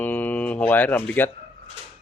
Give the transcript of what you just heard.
Wire, ang bigat.